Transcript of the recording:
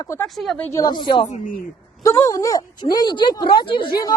Так що я виділа все. Розумію. Тому не йдіть проти жінок.